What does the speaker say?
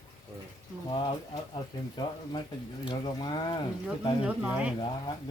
พอเอาเข็มเจาะมันก็หยดลงมา หยด น้อย ละ